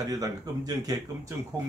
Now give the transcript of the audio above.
검정게, 검정콩.